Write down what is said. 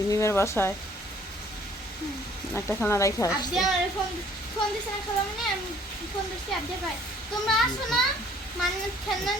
মিমের বাসায় একটা খেলনা রাইখা আসছে। আব্দি আমার ফোন ফোন দিছে না খালামণি, আমি ফোন দিচ্ছি, আব্দি ভাই তোমরা আসো না, মান্নাত খেলনা।